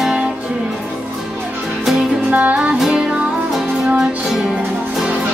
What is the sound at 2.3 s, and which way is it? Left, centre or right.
Music, right.